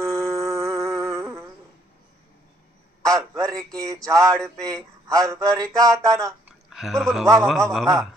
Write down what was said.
हर बर के झाड़ पे हर बर का दाना. बोल बोल, वा वा वा वा.